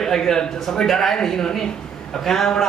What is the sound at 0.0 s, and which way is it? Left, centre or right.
A man's voice, centre.